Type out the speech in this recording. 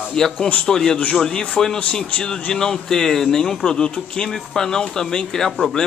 E a consultoria do Joly foi no sentido de não ter nenhum produto químico para não também criar problema.